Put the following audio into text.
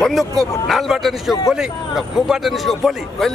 बन्दुकको नालबाट निस्केको गोली र मुखबाट निस्केको बोली कहिले।